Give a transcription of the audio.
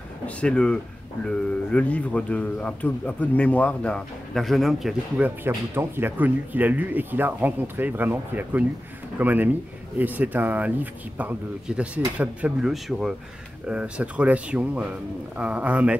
C'est le livre un peu de mémoire d'un jeune homme qui a découvert Pierre Boutang, qu'il a connu, qu'il a lu et qu'il a rencontré vraiment, qu'il a connu comme un ami. Et c'est un livre qui est assez fabuleux sur cette relation à un maître.